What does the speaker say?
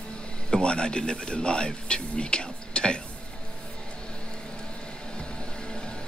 The one I delivered alive to recount the tale.